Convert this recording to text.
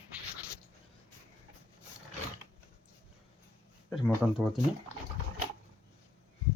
ರಿಮೋಟನ್ನು ತೊಗೋತೀನಿ.